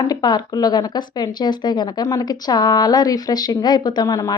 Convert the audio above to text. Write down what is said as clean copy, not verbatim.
పార్కుల్లో గనక స్పెండ్ చేస్తే గనక మనకి చాలా రిఫ్రెషింగ్గా అయిపోతాం అన్నమాట.